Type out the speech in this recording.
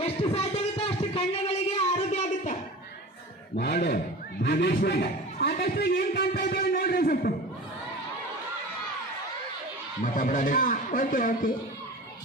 ಎಷ್ಟು ಸಾಧ್ಯ ಆಗುತ್ತೋ ಅಷ್ಟು ಕಣ್ಣುಗಳಿಗೆ ಆರೋಗ್ಯ ಆಗುತ್ತ. ಮಾಡು ಭುವನೇಶ್ವರಿ. ಆಕಾಶದಾಗ ಏನ್ ಕಾಣ್ತಾ ಇದ್ದಾವೆ ನೋಡ್ರಿ ಸ್ವಲ್ಪ. ಮಾತಾಡ್ಬೇಡ. ಹಾ, ಓಕೆ ಓಕೆ.